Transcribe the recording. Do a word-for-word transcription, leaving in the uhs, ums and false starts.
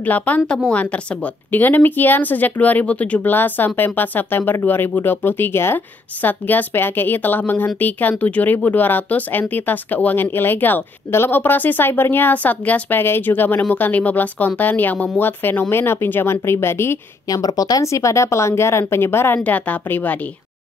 Delapan temuan tersebut. Dengan demikian, sejak dua ribu tujuh belas sampai empat September dua ribu dua puluh tiga, Satgas P A K I telah menghentikan tujuh ribu dua ratus entitas keuangan ilegal. Dalam operasi cybernya, Satgas P A K I juga menemukan lima belas konten yang memuat fenomena pinjaman pribadi yang berpotensi pada pelanggaran penyebaran data pribadi.